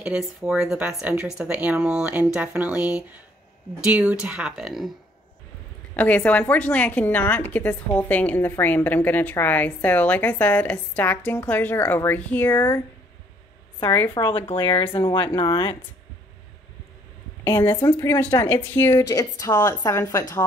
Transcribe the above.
It is for the best interest of the animal and definitely due to happen. Okay, so unfortunately I cannot get this whole thing in the frame, but I'm gonna try. So like I said, a stacked enclosure over here. Sorry for all the glares and whatnot. And this one's pretty much done. It's huge, it's tall, it's 7 foot tall.